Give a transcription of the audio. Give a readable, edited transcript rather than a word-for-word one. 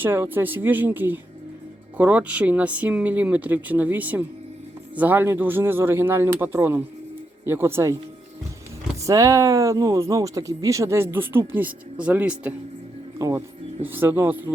Ще оцей свіженький, коротший на 7 мм чи на 8 загальної довжини з оригінальним патроном, як оцей. Це, ну, знову ж таки, більша десь доступність залізти. От. Все одно тут.